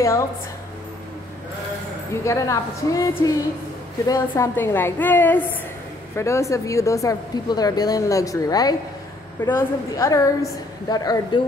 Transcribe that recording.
Built, you get an opportunity to build something like this. For those of you, those are people that are building luxury, right? For those of the others that are doing